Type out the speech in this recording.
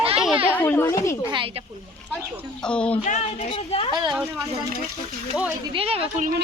এটা ফুলমণি? হ্যাঁ, এটা ফুলমণি। ও। ও, এদিকে যাবে ফুলমণি।